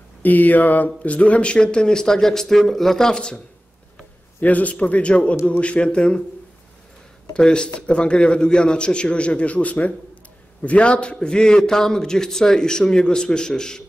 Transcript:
I z Duchem Świętym jest tak jak z tym latawcem. Jezus powiedział o Duchu Świętym, to jest Ewangelia według Jana, 3 rozdział, wiersz 8. Wiatr wieje tam, gdzie chce i szum jego słyszysz,